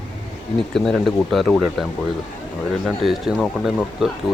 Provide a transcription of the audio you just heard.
ഈ നിൽക്കുന്ന രണ്ട് കൂട്ടുകാരുടെ കൂടെയാട്ടോ ഞാൻ പോയത്. അവരെല്ലാം ടേസ്റ്റ് ചെയ്ത് നോക്കണ്ടേന്നോർത്ത് ക്യൂ.